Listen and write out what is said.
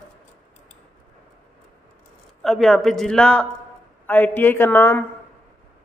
अब यहाँ पे जिला ITI का नाम।